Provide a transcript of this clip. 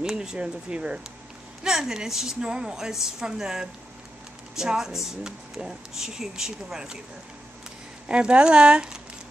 Mean if she runs a fever? Nothing. It's just normal. It's from the shots. Yeah. She could run a fever. Arabella.